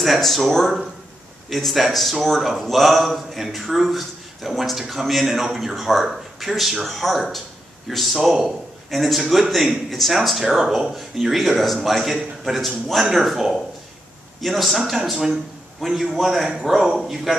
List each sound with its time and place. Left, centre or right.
0.0 s a man's voice: centre